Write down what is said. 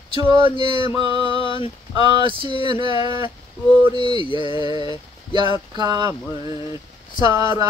주님은 아시네 우리의 약함을. 사랑.